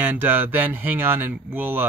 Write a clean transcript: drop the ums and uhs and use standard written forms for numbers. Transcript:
And then hang on and we'll